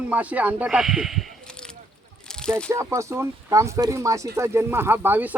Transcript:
माशी अंड टाकते, त्याच्यापासून कामकरी माशीचा जन्म हा 22.